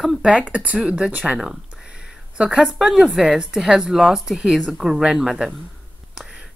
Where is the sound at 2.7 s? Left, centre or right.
Centre.